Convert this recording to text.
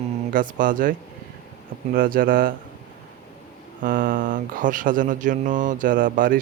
গাছ পাওয়া যায়। আপনারা যারা ঘর সাজানোর জন্য, যারা বাড়ি।